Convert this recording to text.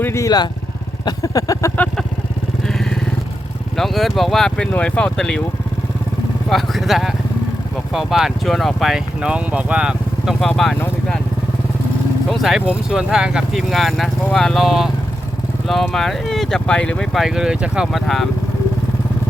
ดีๆล่ะ น้องเอิร์ธบอกว่าเป็นหน่วยเฝ้าตะหลิว เฝ้ากระทะ บอกเฝ้าบ้านชวนออกไป น้องบอกว่าต้องเฝ้าบ้านน้องทุกท่าน สงสัยผมสวนทางกับทีมงานนะ เพราะว่ารอมาเอ๊ะจะไปหรือไม่ไปก็เลยจะเข้ามาถาม